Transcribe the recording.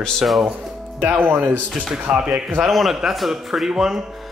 So that one is just a copy, because I don't want to, that's a pretty one.